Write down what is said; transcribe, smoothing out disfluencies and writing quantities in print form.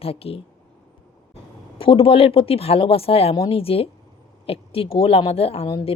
থাকি। ফুটবলের প্রতি ভালোবাসা এমনই যে একটি গোল আমাদের আনন্দে।